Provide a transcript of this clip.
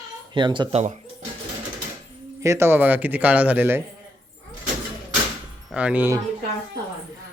हे आमचा तवा. हे तवा बघा किती काळा झालेला आहे आणि.